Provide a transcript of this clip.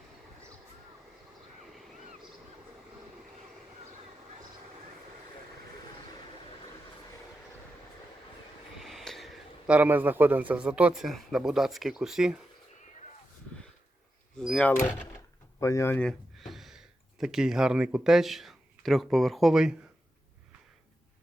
Зараз ми знаходимося в Затоці на Будацькій косі. Зняли паняні такий гарний котедж, трьохповерховий.